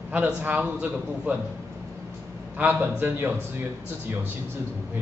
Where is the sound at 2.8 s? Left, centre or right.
Right.